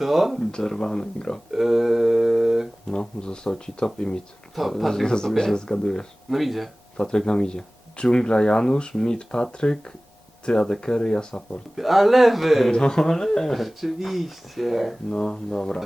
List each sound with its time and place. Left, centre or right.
0.0 s speech: centre
0.5 s speech: centre
1.5 s a sound: centre
2.9 s speech: centre
4.7 s speech: centre
5.0 s speech: centre
6.3 s speech: centre
6.9 s speech: left
11.8 s speech: centre
12.7 s speech: centre
13.6 s speech: centre
15.1 s speech: centre